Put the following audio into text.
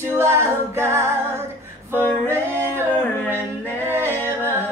To our God forever and ever.